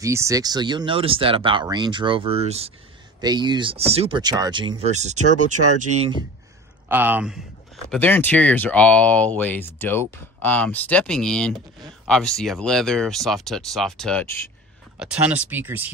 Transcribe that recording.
V6. So you'll notice that about Range Rovers, they use supercharging versus turbocharging. But their interiors are always dope. Stepping in, obviously you have leather, soft touch, soft touch, a ton of speakers.